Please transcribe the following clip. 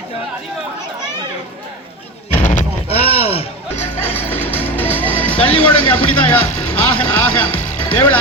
தள்ளி ஓடுங்க, அப்படிதான். ஆக ஆக.